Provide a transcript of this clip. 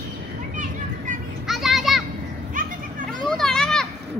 आजा आजा, मुंह तोड़ेगा।